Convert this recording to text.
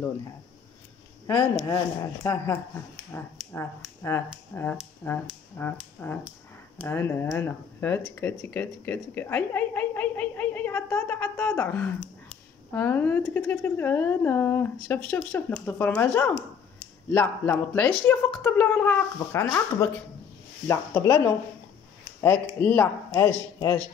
اللون هذا. أنا أنا ها ها ها ها ها ها ها ها ها أنا هاتك هاتك هاتك هاتك، اي اي اي اي اي اي اي، عضاضه عضاضه، تك تك تك. أنا شوف شوف شوف، ناخذ فرماجه. لا لا، ما طلعيش ليا فوق الطبلة، غنعاقبك غنعاقبك. لا الطبلة non، هاك، لا، اجي اجي.